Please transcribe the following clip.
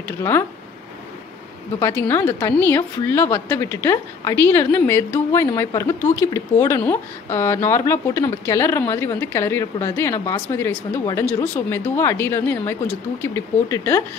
விட்டுடலாம். இப்போ பார்த்தீங்கன்னா அந்த தண்ணியை ஃபுல்லாக வற்ற விட்டுட்டு அடியிலேருந்து மெதுவாக இந்த மாதிரி பாருங்கள் தூக்கி இப்படி போடணும். நார்மலாக போட்டு நம்ம கிளற மாதிரி வந்து கிளறிடக்கூடாது, ஏன்னா பாஸ்மதி ரைஸ் வந்து உடஞ்சிரும். ஸோ மெதுவாக அடியிலேருந்து இந்த மாதிரி கொஞ்சம் தூக்கி இப்படி போட்டுட்டு